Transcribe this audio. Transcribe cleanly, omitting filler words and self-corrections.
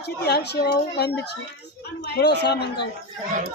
હાલ સેવાઓ બંધ છે. થોડો સા મંગાવું.